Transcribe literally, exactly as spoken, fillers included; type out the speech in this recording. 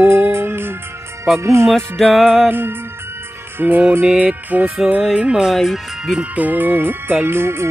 Pagmasdan, ngunit puso'y may gintong kalooban.